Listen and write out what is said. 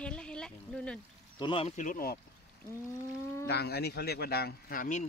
เห็นแล้ว เห็นแล้ว นู่น นู่น ตัวน้อยมันสิหลุดออก ด่าง อันนี้เขาเรียกว่าด่าง 5 มิล